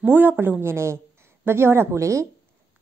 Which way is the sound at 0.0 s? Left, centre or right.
Right.